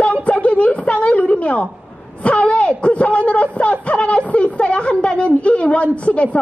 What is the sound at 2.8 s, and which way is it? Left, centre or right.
A child's voice, left.